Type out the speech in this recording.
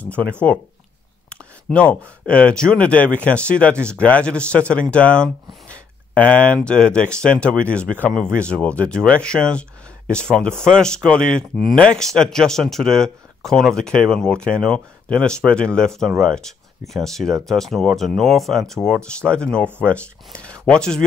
24. No, during the day we can see that it's gradually settling down and the extent of it is becoming visible. The directions is from the first gully next adjacent to the cone of the Kayvan volcano, then spreading left and right. You can see that that's toward the north and toward the slightly northwest. What is